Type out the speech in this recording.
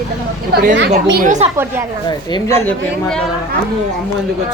ఇప్పుడు ఏంది బబ్బు? మీరు సపోర్ట్ చేయాలి. రైట్, ఏం చేయాలి చెప్పు, ఏం మాట్లాడాలి? అమ్ము అమ్ము ఎందుకు?